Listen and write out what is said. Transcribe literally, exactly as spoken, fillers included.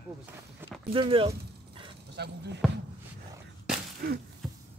De merde. C'est un groupe de.